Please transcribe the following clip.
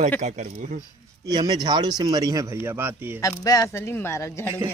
का करबू? ये हमें झाड़ू से मरी है भैया, बात ये है। अब्बे असली मारब झाड़ू।